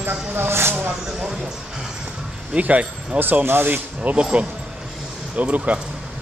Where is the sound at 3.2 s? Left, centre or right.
Right.